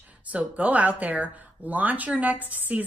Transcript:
So go out there, launch your next season.